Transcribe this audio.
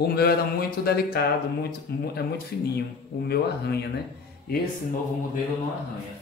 O meu era muito delicado, é muito fininho. O meu arranha, né? Esse novo modelo não arranha.